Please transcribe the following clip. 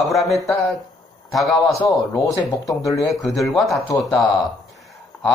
아브람에 다가와서 롯의 목동들 외에 그들과 다투었다.